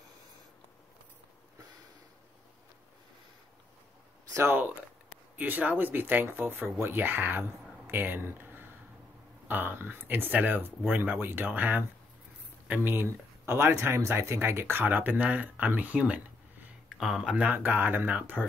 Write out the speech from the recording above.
So you should always be thankful for what you have, and instead of worrying about what you don't have. I mean, a lot of times I think I get caught up in that. I'm human. I'm not God. I'm not perfect.